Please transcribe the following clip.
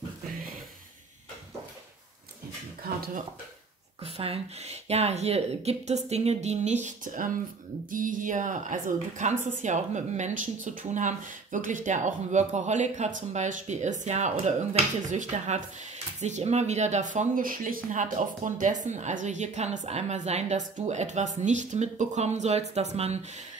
Hier ist eine Karte gefallen. Ja, hier gibt es Dinge, die nicht, die hier, also du kannst es ja auch mit einem Menschen zu tun haben, wirklich, der auch ein Workaholiker zum Beispiel ist, ja, oder irgendwelche Süchte hat, sich immer wieder davongeschlichen hat aufgrund dessen. Also hier kann es einmal sein, dass du etwas nicht mitbekommen sollst, dass man